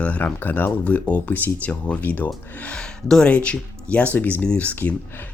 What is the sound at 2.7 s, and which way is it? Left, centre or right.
Speech, centre.